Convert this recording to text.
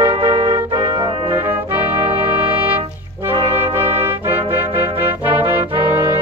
(no speech)